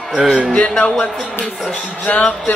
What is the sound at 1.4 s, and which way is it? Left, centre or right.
Speech, centre.